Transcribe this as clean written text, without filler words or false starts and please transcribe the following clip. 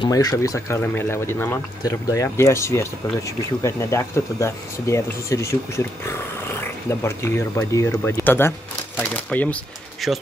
Maišo visą karamelę vadinamą, tirpdoje. Dėjo sviesto paviršių biškių, kad nedegtų, tada sudėjo visus risiukus ir dabar dirba, dirba, dirba. Tada, sakė, paims šios.